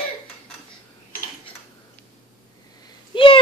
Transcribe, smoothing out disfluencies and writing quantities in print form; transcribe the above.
Yay!